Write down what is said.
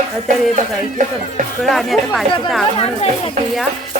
तर हे बघा, इथे सगळं आणि आता पालखीचं आगमन होतं इथे या.